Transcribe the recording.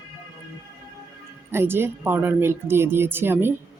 এই যে powder milk দিয়ে দিয়েছি আমি।